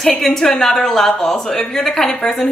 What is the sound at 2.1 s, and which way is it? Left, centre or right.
Speech, left.